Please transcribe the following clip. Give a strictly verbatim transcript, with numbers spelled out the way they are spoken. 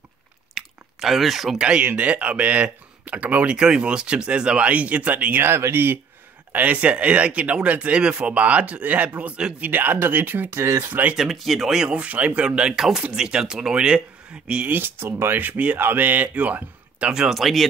Also ist schon geil, ne? Aber da kann man auch die Currywurst-Chips essen, aber eigentlich ist das egal, weil die... Es ist ja, ist ja genau dasselbe Format, ist halt bloß irgendwie eine andere Tüte. Ist vielleicht damit hier neu raufschreiben können und dann kaufen sich das so Leute, wie ich zum Beispiel. Aber ja, dafür seid ihr.